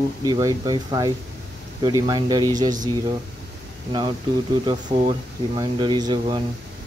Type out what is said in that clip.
Divide by 5, the remainder is a 0. Now 2 to the 4, remainder is a 1.